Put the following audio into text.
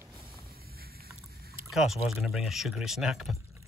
Of course, I was going to bring a sugary snack, but